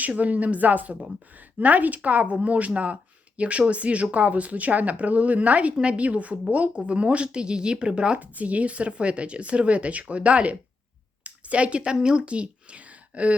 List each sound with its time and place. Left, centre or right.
0.1 s speech: right
8.2 s speech: right